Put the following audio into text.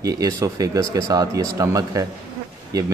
ये एसोफेगस के साथ ये स्टमक है, ये।